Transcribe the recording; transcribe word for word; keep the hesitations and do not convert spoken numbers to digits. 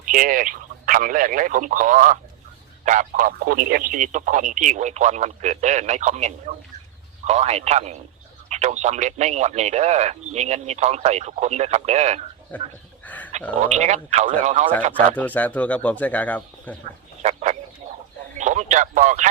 เค ขั้นแรกเลยผมขอกราบขอบคุณ FC ทุกคนที่อวยพรวันเกิดเด้อในคอมเมนต์ ขอให้ท่านจงสำเร็จในงวดนี้เด้อ มีเงินมีทองใส่ทุกคนเด้อครับเด้อ โอเคครับ เข้าเรื่องของเขาแล้วครับ สาธุสาธุครับผมเส้นขาครับ ครับครับ ผมจะบอกให้